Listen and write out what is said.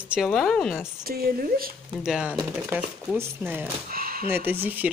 Пастила у нас. Ты ее любишь? Да, она такая вкусная. Ну, это зефир.